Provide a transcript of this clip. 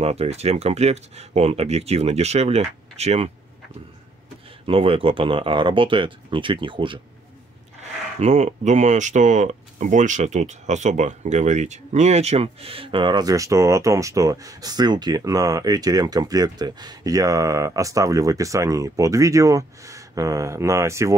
То есть ремкомплект, он объективно дешевле, чем новые клапана, а работает ничуть не хуже. Ну, думаю, что больше тут особо говорить не о чем. Разве что о том, что ссылки на эти ремкомплекты я оставлю в описании под видео. На сегодня.